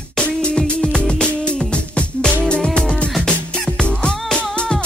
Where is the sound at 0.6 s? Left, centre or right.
Centre.